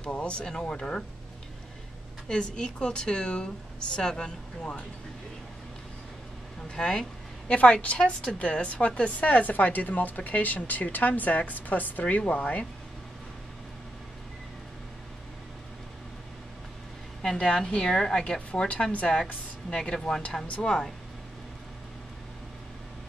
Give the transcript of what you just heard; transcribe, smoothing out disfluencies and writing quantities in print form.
In order is equal to 7, 1. Okay? If I tested this, what this says, if I do the multiplication, 2 times x plus 3y, and down here I get 4 times x, negative 1 times y.